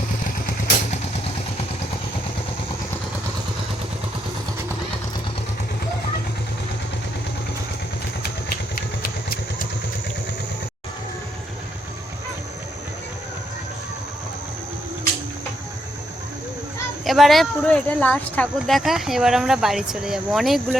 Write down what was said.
এবারে পুরো এটা লাস্ট ঠাকুর দেখা, এবার আমরা বাড়ি চলে যাব। অনেকগুলো।